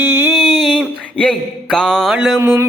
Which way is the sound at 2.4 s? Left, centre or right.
Right.